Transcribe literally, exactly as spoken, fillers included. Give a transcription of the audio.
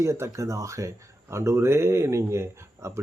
செய்யத்தக்கதாக ஆண்டவரே நீங்கள் அப்படி.